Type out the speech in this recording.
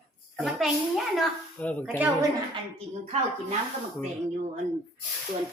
ก็มาแต่งเนี้ยเนาะ เออ เขาเจ้าเอิ้นอันกินข้าวกินน้ำก็มาแต่งอยู่อันสวน